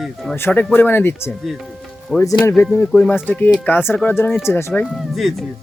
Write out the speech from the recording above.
মানে সঠিক পরিমাণে দিচ্ছেন। জি জি। অরিজিনাল ভিয়েতনামি কই মাছটা কি কালচার করার জন্য নিচ্ছে চাষি ভাই? জি জি।